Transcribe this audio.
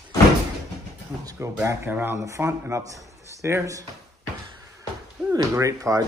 Let's go back around the front and up the stairs. This is a great project.